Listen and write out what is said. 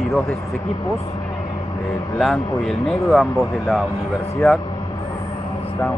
Y dos de sus equipos, el blanco y el negro, ambos de la universidad, están.